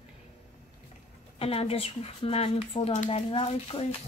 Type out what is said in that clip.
And now just mount and fold on that valley.